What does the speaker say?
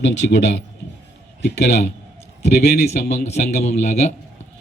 నుంచి కూడా ఇక్కడ త్రివేణి సంగమం లాగా.